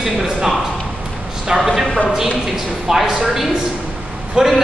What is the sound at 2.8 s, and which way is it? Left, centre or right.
Speech, centre.